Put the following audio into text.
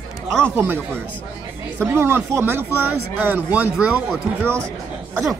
I run 4 Megaflares. Some people run 4 Megaflares and 1 drill or 2 drills. I just